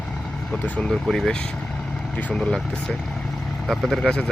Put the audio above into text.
কত সুন্দর পরিবেশ, কি সুন্দর লাগতেছে। আপনাদের কাছে।